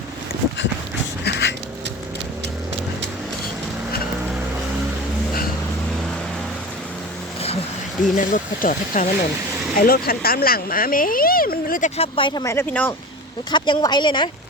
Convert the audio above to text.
ดีนะรถเขาจอดให้ข้ามถนนไอ้รถคันตามหลังมาแม่มันไม่รู้จะขับไวทำไมนะพี่น้องมันขับยังไวเลยนะ